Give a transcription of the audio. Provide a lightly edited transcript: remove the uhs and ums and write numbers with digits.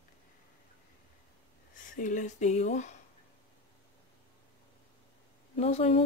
Sí les digo. No soy muy